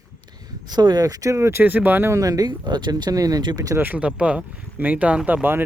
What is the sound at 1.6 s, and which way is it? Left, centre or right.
Speech, right.